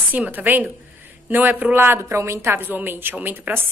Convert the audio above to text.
Cima, tá vendo? Não é pro lado pra aumentar visualmente, aumenta pra cima.